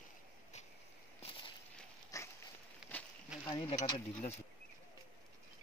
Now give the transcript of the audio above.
पानी लेखा त ढिलो छ।